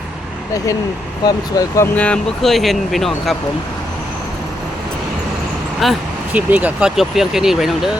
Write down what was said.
ได้เห็นความสวยความงามบ่เคยเห็นพี่น้องครับผม อ่ะคลิปนี้ก็ขอจบเพียงแค่นี้ไว้น้องเด้อ.